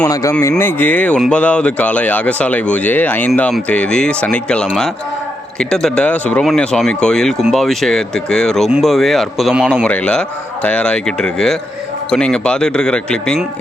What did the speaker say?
வணக்கம். இன்னைக்கு 9வது கால யாகசாலை பூஜை 5ஆம் தேதி சனிக்கிழமை. கிட்டத்தட்ட சுப்பிரமணிய சுவாமி கோயில் கும்பாபிஷேகத்துக்கு ரொம்பவே அற்புதமான முறையில் தயாராகிக்கிட்டு இருக்கு. இப்போ நீங்கள் பார்த்துக்கிட்டு இருக்கிற கிளிப்பிங்.